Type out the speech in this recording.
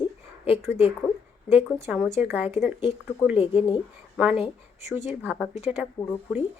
একটু দেখুন, দেখুন চামচের গায়ে কিন্তু একটুকু লেগে নেই, মানে সুজির ভাপা পিঠাটা পুরোপুরি।